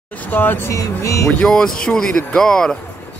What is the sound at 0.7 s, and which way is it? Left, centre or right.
Speech, left.